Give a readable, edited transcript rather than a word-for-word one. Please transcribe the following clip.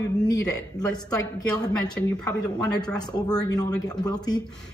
You need it. It's like Gail had mentioned, you probably don't want to dress over, you know, to get wilty.